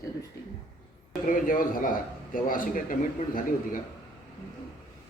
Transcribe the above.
दृष्टीने. प्रवेश जेव्हा झाला तेव्हा अशी काही कमिटमेंट झाली होती का?